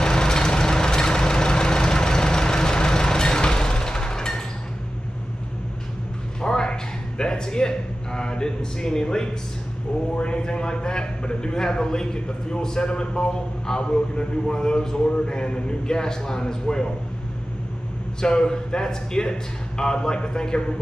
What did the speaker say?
All right, that's it. I didn't see any leaks or anything like that, but I do have a leak at the fuel sediment bowl. I will gonna do one of those ordered and a new gas line as well. So that's it. I'd like to thank everybody.